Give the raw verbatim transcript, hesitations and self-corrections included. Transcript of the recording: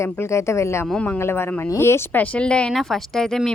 Temple కి అయితే వెళ్ళాము మంగళవారం అని. ఏ స్పెషల్ డే అయినా ఫస్ట్ అయితే మేము.